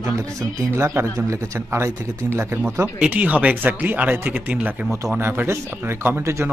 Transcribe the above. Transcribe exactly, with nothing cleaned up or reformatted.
একজন লিখেছেন তিন লাখ, আরেকজন লিখেছেন আড়াই থেকে তিন লাখের মতো। এটি হবে এক্স্যাক্টলি আড়াই থেকে তিন লাখের মতো অন অ্যাভারেজ। আপনার এই কমেন্টের জন্য।